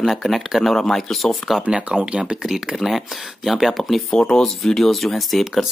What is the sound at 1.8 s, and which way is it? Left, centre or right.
Speech, right.